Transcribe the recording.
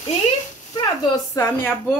E pra adoçar minha boca,